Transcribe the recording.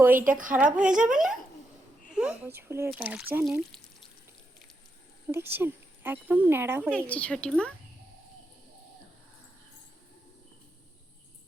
এইটা খারাপ হয়ে যাবে না? কাগজ ফুলের গাছ জানেন, দেখছেন একদম ন্যাড়া হয়ে গেছে ছোটিমা।